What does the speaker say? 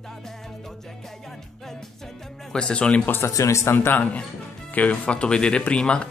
Queste sono le impostazioni istantanee che vi ho fatto vedere prima.